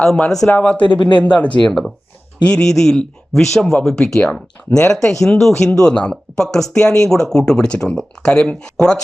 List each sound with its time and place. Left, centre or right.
0.4 s speech: centre
1.6 s speech: centre